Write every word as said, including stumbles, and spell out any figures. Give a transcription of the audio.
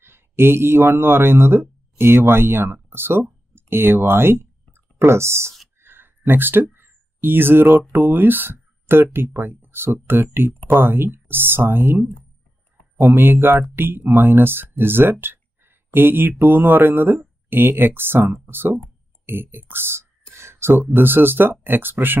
A E one എന്ന് പറയുന്നത് A Y ആണ്. So A Y plus next E zero two is thirty pi. So thirty pi sine omega t minus Z. A E two എന്ന് പറയുന്നത് A X ആണ്. So A X. So this is the expression.